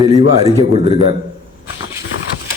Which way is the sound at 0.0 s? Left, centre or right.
Centre.